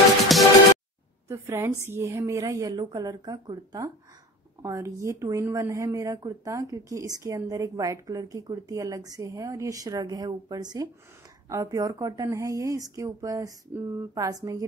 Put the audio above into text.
तो फ्रेंड्स, ये है मेरा येलो कलर का कुर्ता और ये 2 in 1 है मेरा कुर्ता, क्योंकि इसके अंदर एक वाइट कलर की कुर्ती अलग से है और ये श्रग है ऊपर से और प्योर कॉटन है ये। इसके ऊपर पास में ये।